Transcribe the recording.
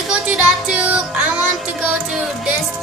Go to that tube. I want to go to this.